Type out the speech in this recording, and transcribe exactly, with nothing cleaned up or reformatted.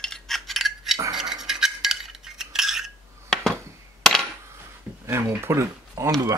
And we'll put it onto the